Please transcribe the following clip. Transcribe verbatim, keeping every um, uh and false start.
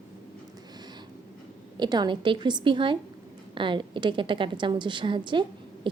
এটা অনেকটাই ক্রিস্পি হয়। আর এটাকে একটা কাঁটা চামচের সাহায্যে।